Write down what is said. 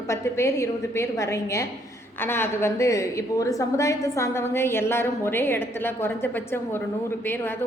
10 பேர் 20 பேர் வர்றீங்க. ஆனால் அது வந்து இப்போ ஒரு சமுதாயத்தை சார்ந்தவங்க எல்லாரும் ஒரே இடத்துல குறைஞ்சபட்சம் ஒரு 100 பேர்.